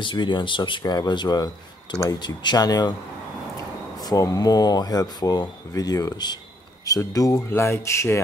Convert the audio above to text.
This video and subscribe as well to my YouTube channel for more helpful videos. So do like, share.